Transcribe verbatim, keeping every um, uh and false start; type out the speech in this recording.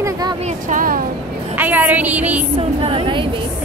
I got me a child. I got her an Eevee. So got a baby.